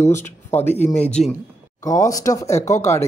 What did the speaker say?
Used for the imaging. Cost of echocardiography.